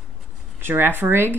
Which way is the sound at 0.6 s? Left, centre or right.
Right.